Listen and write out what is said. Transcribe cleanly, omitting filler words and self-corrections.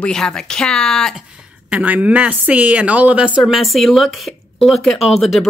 We have a cat, and I'm messy, and all of us are messy. Look at all the debris.